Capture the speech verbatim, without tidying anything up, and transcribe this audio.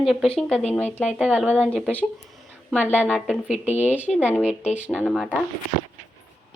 చెప్పేసి ఇంకా దీన్ని ఎట్లయితే కలవదని చెప్పేసి మళ్ళీ నట్టుని ఫిట్ చేసి దాన్ని పెట్టేసిన అనమాట.